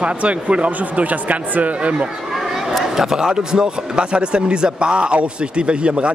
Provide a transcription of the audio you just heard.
Fahrzeugen, coolen Raumschiffen durch das ganze MOC. Da verrat uns noch, was hat es denn mit dieser Bar auf sich, die wir hier am Rand